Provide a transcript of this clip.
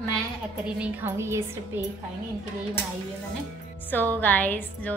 मैं करी नहीं खाऊंगी, ये सिर्फ यही खाएंगे, इनके लिए ही बनाई हुई है मैंने। सो गाइस, जो।